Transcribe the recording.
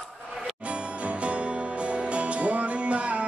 20 miles.